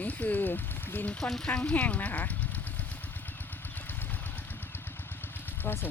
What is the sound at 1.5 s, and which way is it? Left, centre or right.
Speech, left.